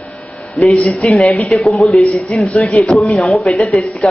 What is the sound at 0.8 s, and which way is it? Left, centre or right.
Speech, left.